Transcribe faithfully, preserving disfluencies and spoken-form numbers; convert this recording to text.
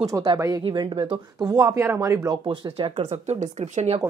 कुछ होता है भाई एक इवेंट में, तो तो वो आप यार हमारी ब्लॉग पोस्ट से चेक कर सकते हो, डिस्क्रिप्शन या।